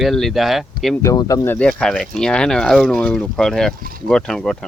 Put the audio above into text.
વેલ લીધા હે, કેમ કે હું તમને દેખાડે અહીંયા હે ને આવડું આવડું ફળ હે, ગોઠણ ગોઠણ.